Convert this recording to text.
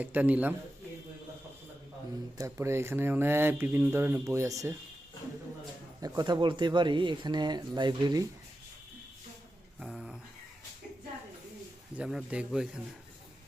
একটা নিলাম। তারপরে এখানে অনেক বিভিন্ন ধরনের বই আছে। এক কথা বলতে পারি, এখানে লাইব্রেরি যে আমরা দেখবো এখানে।